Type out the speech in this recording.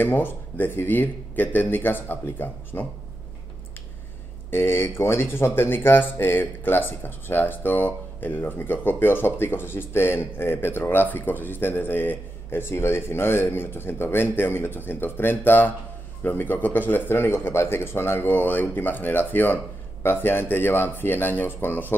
Debemos decidir qué técnicas aplicamos, ¿no? Como he dicho, son técnicas clásicas, o sea, esto, en los microscopios ópticos existen, petrográficos existen desde el siglo XIX, desde 1820 o 1830. Los microscopios electrónicos, que parece que son algo de última generación, prácticamente llevan 100 años con nosotros.